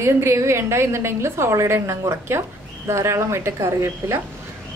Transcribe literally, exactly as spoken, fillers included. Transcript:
അധികം ഗ്രേവി വേണ്ട എന്നുണ്ടെങ്കിൽ സവാളയുടെ എണ്ണം കുറയ്ക്കുക. ധാരാളമായിട്ട് കറിവേപ്പില.